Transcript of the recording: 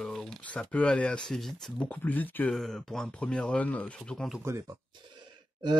ça peut aller assez vite, beaucoup plus vite que pour un premier run, surtout quand on connaît pas.